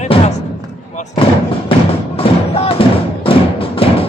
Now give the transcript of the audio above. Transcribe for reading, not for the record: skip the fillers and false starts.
Fast.